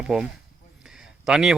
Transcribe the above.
ผม ตอนนี้